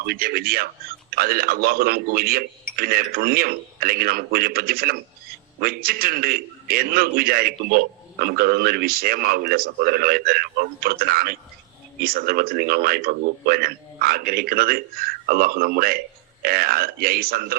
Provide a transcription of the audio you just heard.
വലിയ അതിൽ അള്ളാഹു നമുക്ക് വലിയ പിന്നെ പുണ്യം അല്ലെങ്കിൽ നമുക്ക് വലിയ പ്രതിഫലം വെച്ചിട്ടുണ്ട് എന്ന് വിചാരിക്കുമ്പോ നമുക്കതൊന്നൊരു വിഷയമാവില്ല സഹോദരങ്ങളെ എന്നൊരു ഓർമ്മപ്പെടുത്തലാണ് ഈ സന്ദർഭത്തിൽ നിങ്ങളുമായി പങ്കുവെക്കുവാൻ ഞാൻ ആഗ്രഹിക്കുന്നത്. അള്ളാഹു നമ്മുടെ ഈ സന്ദർഭ.